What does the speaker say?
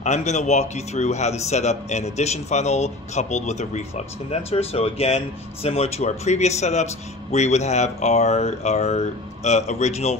I'm going to walk you through how to set up an addition funnel coupled with a reflux condenser. So again, similar to our previous setups, we would have our original